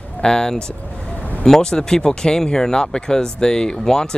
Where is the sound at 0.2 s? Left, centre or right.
Centre.